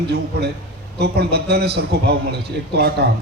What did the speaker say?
જવું પડે તો પણ બધાને સરખો ભાવ મળે છે. એક તો આ કામ.